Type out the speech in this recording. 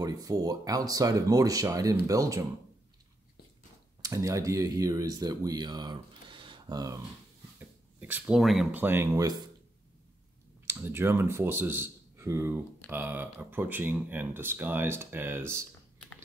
44 outside of Moerscheid in Belgium. And the idea here is that we are exploring and playing with the German forces who are approaching and disguised as